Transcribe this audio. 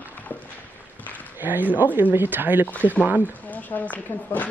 Ja, hier sind auch irgendwelche Teile. Guck dir das mal an. Ja, schade, dass wir kein Front.